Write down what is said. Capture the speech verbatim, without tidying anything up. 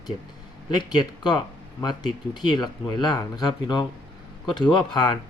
เจ็ด เลขเจ็ดก็มาติดอยู่ที่หลักหน่วยล่างนะครับ พี่น้อง ก็ถือว่าผ่าน